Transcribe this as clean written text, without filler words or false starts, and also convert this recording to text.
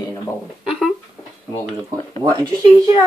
In a bowl. Uh-huh. What was the point? What? Just eat it.